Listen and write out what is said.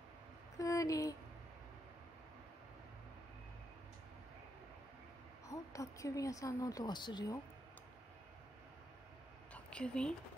クーリー。あ、宅急便屋さんの音がするよ。宅急便？